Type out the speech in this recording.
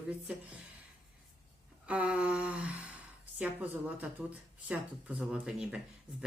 Дивіться. А вся позолота тут, вся тут позолота ніби.